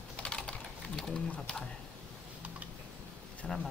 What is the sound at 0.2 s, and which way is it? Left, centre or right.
Typing, centre.